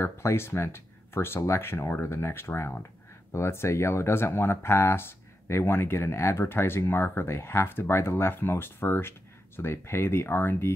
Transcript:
Placement for selection order the next round. But let's say yellow doesn't want to pass. They want to get an advertising marker. They have to buy the leftmost first, so they pay the R&D.